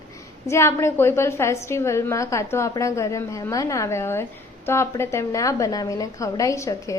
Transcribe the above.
જે આપણે કોઈ પણ ફેસ્ટિવલમાં કાં તો આપણા ઘરે મહેમાન આવ્યા હોય તો આપણે તેમને આ બનાવીને ખવડાવી શકીએ.